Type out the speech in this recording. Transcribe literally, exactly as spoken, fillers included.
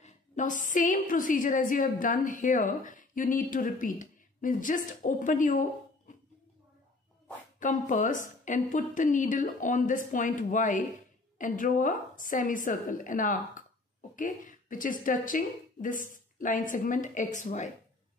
Now same procedure as you have done here, you need to repeat. Means just open your compass and put the needle on this point Y and draw a semicircle, an arc, okay, which is touching this line segment X Y.